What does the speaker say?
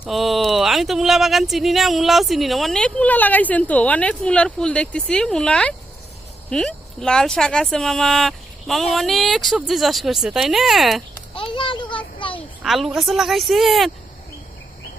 ও, আমি তো মূলা বাগান চিনি না, মূলাও চিনি না। অনেক মূলা লাগাইছেন তো, অনেক মূলার ফুল দেখতেছি মূলায়। লাল শাক আছে মামা। মামা অনেক সবজি চাষ করছে, তাই না? আলু গাছ লাগাইছেন।